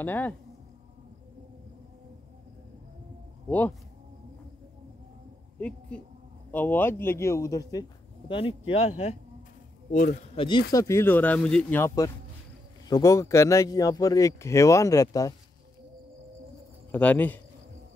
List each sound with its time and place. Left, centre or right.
0.0 s speech: centre
3.4 s speech: centre
5.6 s speech: centre
16.9 s a man's voice: centre